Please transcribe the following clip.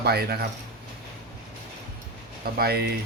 ใบนะครับ ตะไบ